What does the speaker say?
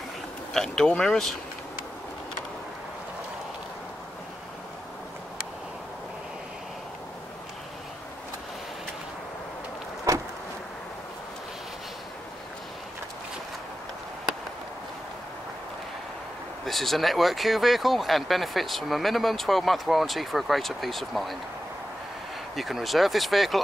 And door mirrors. This is a Network Q vehicle and benefits from a minimum 12-month warranty for a greater peace of mind. You can reserve this vehicle